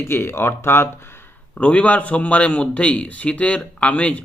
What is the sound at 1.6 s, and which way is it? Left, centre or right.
A man's voice, left.